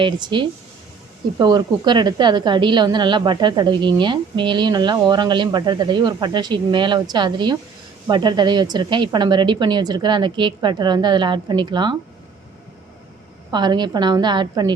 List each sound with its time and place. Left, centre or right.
0.0 s a woman's voice: centre
13.5 s a woman's voice: centre